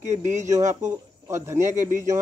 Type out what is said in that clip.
के बीज जो है आपको और धनिया के बीज जो है।